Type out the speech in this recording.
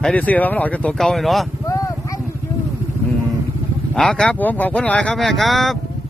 ใครได้ซื้อมามันออกจากตัวเก่าเลยเนาะ เออไอ้ อืมเอาครับผมขอบคุณหลายครับแม่ครับ